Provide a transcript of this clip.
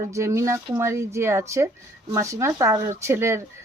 যে মীনা কুমারী যে আছে মাসিমা, তার ছেলের।